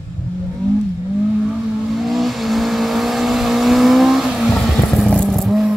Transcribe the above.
(no speech)